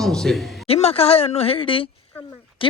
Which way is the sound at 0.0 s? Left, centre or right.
Centre.